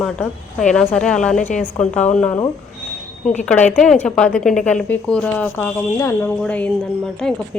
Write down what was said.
అయినా సరే అలానే చేసుకుంటా ఉన్నాను. ఇంక ఇక్కడైతే చపాతీ పిండి కలిపి కూర కాకముందే అన్నం కూడా అయ్యిందనమాట. ఇంకా.